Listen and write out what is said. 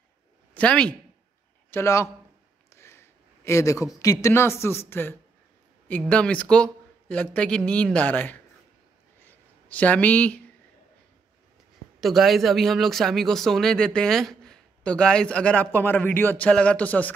Sami चलो आओ। ये देखो कितना सुस्त है एकदम, इसको लगता है कि नींद आ रहा है। सैमी। तो गाइस अभी हम लोग सैमी को सोने देते हैं। तो गाइस अगर आपको हमारा वीडियो अच्छा लगा तो सब्सक्राइब।